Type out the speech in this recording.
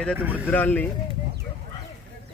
ఏదైతే వృద్ధురాల్ని.